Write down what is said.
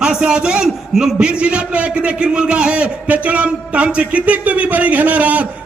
असं अजून बीड जिल्ह्यातला एक देखील मुलगा आहे, त्याच्यावर आमचे किती तुम्ही बळी घेणार आहात?